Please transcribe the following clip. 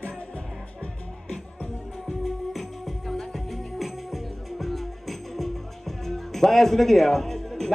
バイアス抜きだよ。